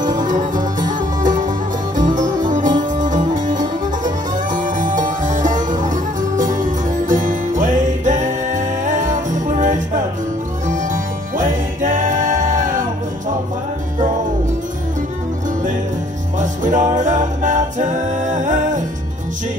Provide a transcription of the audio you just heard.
Way down the Blue Ridge Mountain, way down where the tall pines grow, lives my sweetheart of the mountains. She